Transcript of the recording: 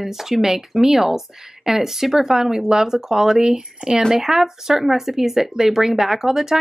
To make meals, and it's super fun. We love the quality, and they have certain recipes that they bring back all the time.